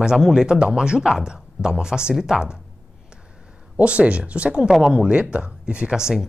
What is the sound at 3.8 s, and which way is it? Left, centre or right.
A woman's voice, right.